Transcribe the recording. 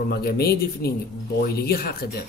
Nurmagomedovning boyligi haqida.